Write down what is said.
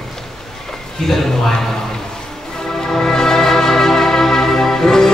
Hita do nuaeng, amang inang.